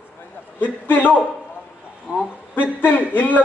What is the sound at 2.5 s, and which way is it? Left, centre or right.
Speech, left.